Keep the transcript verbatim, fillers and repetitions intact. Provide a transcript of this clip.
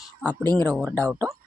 அப்படிங்கிற ஒரு டவுட்டும்.